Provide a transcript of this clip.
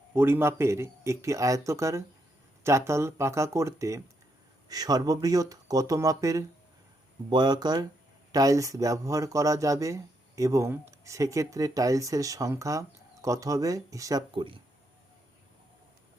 পরিমাপের একটি আয়তাকার চাতাল পাকা করতে সর্ববৃহৎ কত মাপের বর্গাকার টাইলস ব্যবহার করা যাবে এবং সেক্ষেত্রে টাইলসের সংখ্যা কত হবে হিসাব করি।